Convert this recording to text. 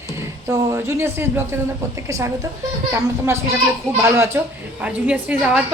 তো junior series blog channel তোমাদের প্রত্যেককে স্বাগত। তোমরা আজকে সকলে খুব ভালো আছো। আর জুনিয়র সিরিজ আওয়াজ।